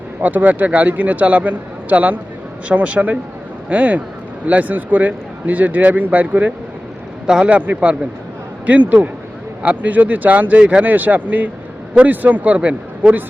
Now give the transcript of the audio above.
অথবা একটা গাড়ি কিনে চালাবেন, চালান, সমস্যা নেই। হ্যাঁ, লাইসেন্স করে নিজে ড্রাইভিং বাইর করে তাহলে আপনি পারবেন। কিন্তু আপনি যদি চান যে এখানে এসে আপনি পরিশ্রম করবেন, পরিশ্রম।